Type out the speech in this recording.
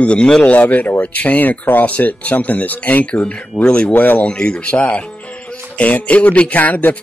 The middle of it or a chain across it, something that's anchored really well on either side. And it would be kind of difficult.